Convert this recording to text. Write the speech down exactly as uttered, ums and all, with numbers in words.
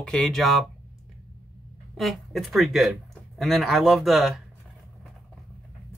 Okay job. Eh, it's pretty good. And then I love the